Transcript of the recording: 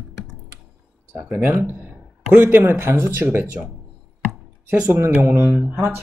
자, 그러면 그렇기 때문에 단수 취급했죠. 셀 수 없는 경우는 하나.